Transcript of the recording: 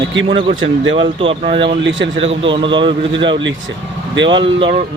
কি মনে করছেন, দেওয়াল তো আপনারা যেমন লিখছেন সেরকম তো অন্য দলের বিরোধীরাও লিখছে, দেওয়াল।